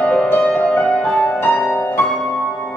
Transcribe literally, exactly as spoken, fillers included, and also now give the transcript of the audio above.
(no speech)